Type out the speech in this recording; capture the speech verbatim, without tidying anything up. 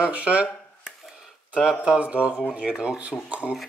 Pierwsze, tata znowu nie dał cukru.